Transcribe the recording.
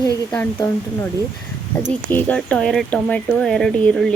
ಹೇಗೆ ಕಾಣ್ತಾ ಉಂಟು ನೋಡಿ. ಅದಕ್ಕೆ ಈಗ 2 ಟೊಮೆಟೊ, 2 ಈರುಳ್ಳಿ.